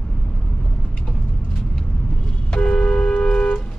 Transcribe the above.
(no speech)